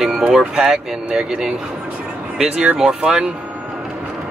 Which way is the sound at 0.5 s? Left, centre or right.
Centre.